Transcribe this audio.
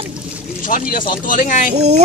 ช้อนทีเดียวสองตัวได้ไง โอ้